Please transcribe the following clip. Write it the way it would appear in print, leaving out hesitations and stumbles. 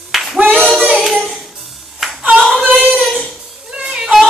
We're leaning, oh, leaning.